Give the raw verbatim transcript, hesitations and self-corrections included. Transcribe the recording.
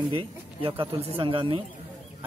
ఈ యొక్క తులసి సంఘాన్ని.